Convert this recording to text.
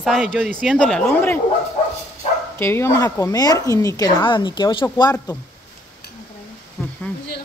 Mensaje yo diciéndole al hombre que íbamos a comer y ni que nada, ni que 8 cuartos.